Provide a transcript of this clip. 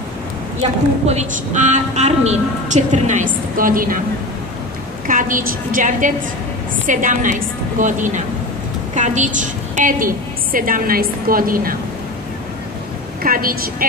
Jakupović Armin, 14 godina. Kadić Dževdet, 17 godina. Kadić Edi, 17 godina. Kadić.